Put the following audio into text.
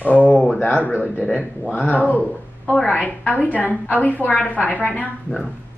Oh, that really did it. Wow. Oh, all right. Are we done? Are we 4 out of 5 right now? No.